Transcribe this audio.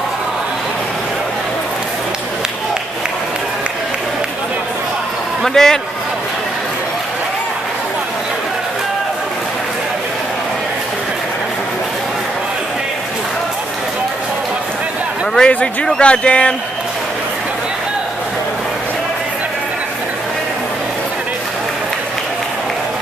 Come on, Dan. Remember, he's a judo guy, Dan.